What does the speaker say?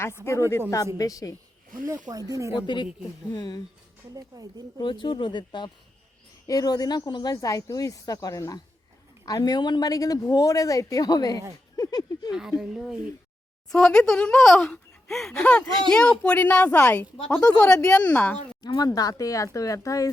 আজকে রোদের তাপ বেশি, খোলে কয়দিন এরকম অতিরিক্ত। খোলে কয়দিন। প্রচুর রোদের তাপ। এই রোদে না কোনো জায়গায় যাইতেও ইচ্ছা করে না, আর মেহমান বাড়ি গেলে ভোরে যাইতে হবে। আর হইলো এই ছবি তুলবো, এও পড়ি না যায়, অত জোরে দিয়েন না। আমার দাঁতে এত ব্যথা।